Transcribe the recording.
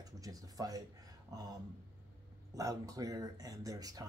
Which is The Fight, Loud and Clear, and There's Time.